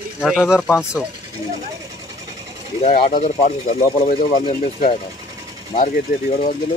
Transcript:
8500। ఇది 8500 సార్. లోపల పోతే 100 ఎంఎస్ మార్కెట్ రేట్ 700.